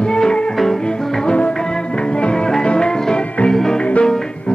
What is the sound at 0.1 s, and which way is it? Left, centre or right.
Music, left.